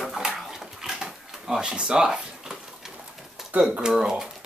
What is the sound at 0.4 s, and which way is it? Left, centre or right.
Dog, centre.